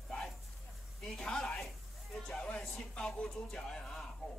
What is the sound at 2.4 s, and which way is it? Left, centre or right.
Music, left.